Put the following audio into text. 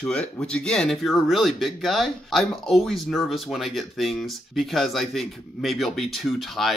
To it, which again, if you're a really big guy, I'm always nervous when I get things because I think maybe it'll be too tight.